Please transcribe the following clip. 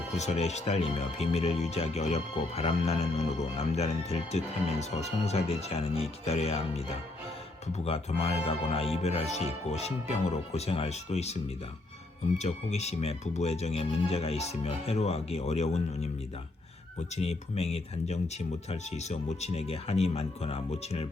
구설에 시달리며 비밀을 유지하기 어렵고 바람나는 운으로 남자는 될 듯 하면서 성사되지 않으니 기다려야 합니다. 부부가 도망을 가거나 이별할 수 있고 신병으로 고생할 수도 있습니다. 음적 호기심에 부부 애정에 문제가 있으며 해로하기 어려운 운입니다. 모친의 품행이 단정치 못할 수 있어 모친에게 한이 많거나 모친을